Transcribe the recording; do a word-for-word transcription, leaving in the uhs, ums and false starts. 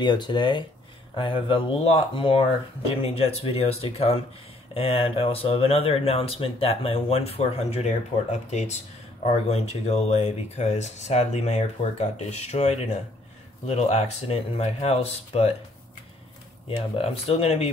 Video today. I have a lot more Jiminy Jets videos to come, and I also have another announcement that my one four hundred airport updates are going to go away because sadly my airport got destroyed in a little accident in my house, but yeah, but I'm still going to be